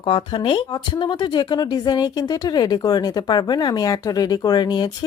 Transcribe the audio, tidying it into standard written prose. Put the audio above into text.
কথা নেই। পছন্দ মতো যে কোনো ডিজাইনে কিন্তু এটা রেডি করে নিতে পারবেন। আমি একটা রেডি করে নিয়েছি।